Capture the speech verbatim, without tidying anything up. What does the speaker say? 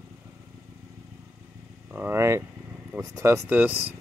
Alright, let's test this.